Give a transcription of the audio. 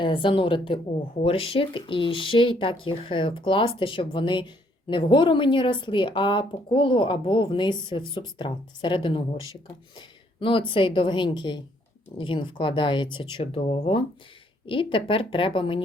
Занурити у горщик і ще й так їх вкласти, щоб вони не вгору мені росли, а по колу або вниз в субстрат, всередину горщика. Ну, оцей довгенький, він вкладається чудово. І тепер треба мені.